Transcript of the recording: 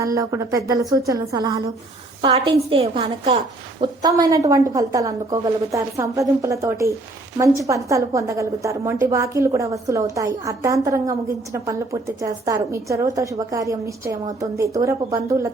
కూడా పెద్దల సూచనలు, సలహాలు పాటించితే కనుక ఉత్తమమైనటువంటి ఫలితాలు అందుకోగలుగుతారు. సంప్రదింపులతోటి మంచి ఫలితాలు పొందగలుగుతారు. మొంటి బాకీలు కూడా వసూలవుతాయి. అర్ధాంతరంగా ముగించిన పనులు పూర్తి చేస్తారు. మీ చొరవతో శుభకార్యం నిశ్చయమవుతుంది. దూరపు బంధువుల